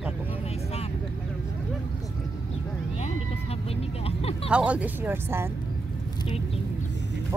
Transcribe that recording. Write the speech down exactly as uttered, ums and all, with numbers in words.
For my son. Yeah, because have vinegar. How old is your son? thirteen.